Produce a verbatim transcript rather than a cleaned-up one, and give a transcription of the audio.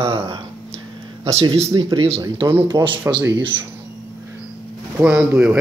A serviço da empresa. Então eu não posso fazer isso. Quando eu